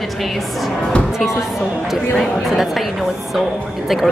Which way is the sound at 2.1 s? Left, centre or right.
Centre.